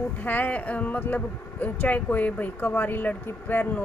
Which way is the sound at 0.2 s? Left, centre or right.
Left.